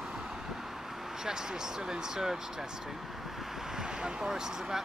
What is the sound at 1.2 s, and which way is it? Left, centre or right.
Speech, right.